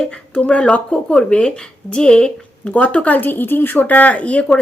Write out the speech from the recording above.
তোমরা লক্ষ্য করবে যে গতকাল যে ইটিং শোটা ইয়ে করে।